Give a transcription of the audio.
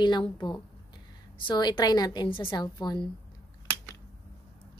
Lang po. So, itry natin sa cellphone.